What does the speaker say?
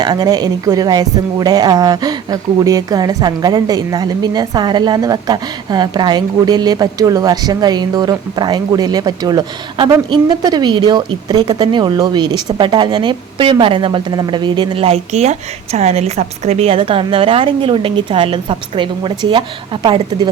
അങ്ങനെ എനിക്കൊരു വയസ്സും കൂടെ കൂടിയേക്കാണ്. സങ്കടമുണ്ട്, എന്നാലും പിന്നെ സാരല്ലാന്ന് വെക്കാം. പ്രായം കൂടിയല്ലേ പറ്റുള്ളൂ, വർഷം കഴിയുന്തോറും പ്രായം കൂടിയല്ലേ പറ്റുള്ളൂ. അപ്പം ഇന്നത്തെ ഒരു വീഡിയോ ഇത്രയൊക്കെ തന്നെ ഉള്ളൂ. വീഡിയോ ഇഷ്ടപ്പെട്ടാൽ ഞാൻ എപ്പോഴും പറയുന്ന പോലെ തന്നെ നമ്മുടെ വീഡിയോ ഒന്ന് ലൈക്ക് ചെയ്യുക, ചാനൽ സബ്സ്ക്രൈബ് ചെയ്യാതെ കാണുന്നവരാരെങ്കിലും ഉണ്ടെങ്കിൽ ചാനൽ സബ്സ്ക്രൈബും കൂടെ ചെയ്യുക. അപ്പോൾ അടുത്ത ദിവസം.